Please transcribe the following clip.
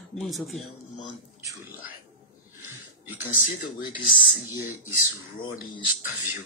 Gbóhùn sókè. Month July. You can see the way this year is running. Have you?